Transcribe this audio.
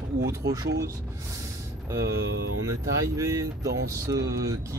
Ou autre chose. On est arrivé dans ce qui